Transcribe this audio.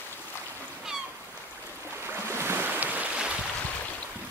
(no speech)